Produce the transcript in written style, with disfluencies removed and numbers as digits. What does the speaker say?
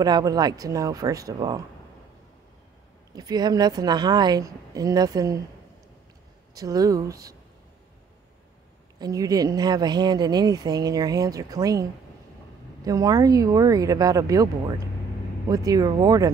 What I would like to know, first of all. If you have nothing to hide and nothing to lose, and you didn't have a hand in anything and your hands are clean, then why are you worried about a billboard with the reward?